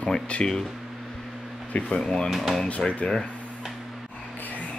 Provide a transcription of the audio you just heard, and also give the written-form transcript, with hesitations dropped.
0.2, 3.1 ohms right there. Okay.